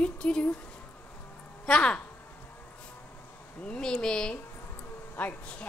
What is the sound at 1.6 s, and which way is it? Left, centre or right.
Speech, centre.